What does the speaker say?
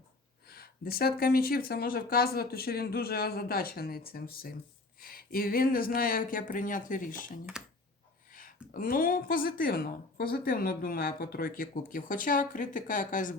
Десятка мечів — це може вказувати, що він дуже озадачений цим всім. І він не знає, яке прийняти рішення. Ну, позитивно. Позитивно думає по тройки кубків. Хоча критика якась.